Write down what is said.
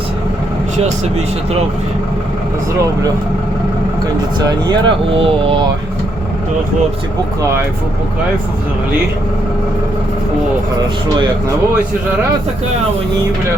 Зараз собі ще трохи зроблю кондиціонера. О, то, хлопці, по кайфу взагалі. О, хорошо, як на вулиці жара така, а мені, бля.